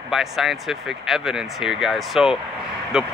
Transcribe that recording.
By scientific evidence here, guys. So the